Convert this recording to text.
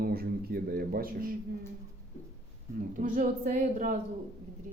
Знову ж він кидає, бачиш? Мгм. Ну, то Може, оцей одразу відрізати.